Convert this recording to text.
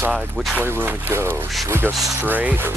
Which way we want to go? Should we go straight or